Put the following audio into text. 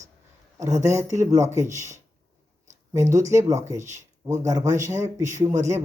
हृदयातील blockage, मेंदूतले blockage व गर्भाशय पिशवीमधले.